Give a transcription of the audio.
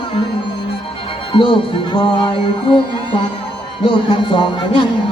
ลูกสิคอยฟุ้งฟักลูกทั้งสองก็ยัง